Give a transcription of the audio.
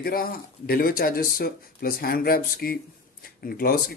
దగ్గర delivery charges plus hand ర్యాప్స్కి and గ్లౌస్కి.